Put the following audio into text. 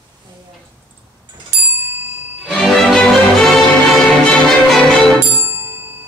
(no speech)